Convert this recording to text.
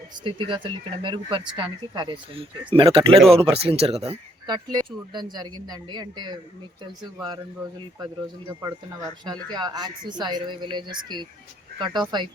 స్థితిగతులు ఇక్కడ మెరుగుపరచడానికి కార్యాచరణ చేస్తాం. మేడం, కట్టలేరు వాగును పరిశీలించారు కదా? కట్లే చూడడం జరిగిందండి. అంటే మీకు తెలుసు, వారం రోజులు 10 రోజులుగా పడుతున్న వర్షాలకి ఆ యాక్సెస్ ఆ 20 విలేజెస్కి కట్ ఆఫ్.